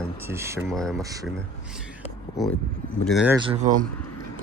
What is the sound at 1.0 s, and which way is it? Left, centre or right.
Speech, centre.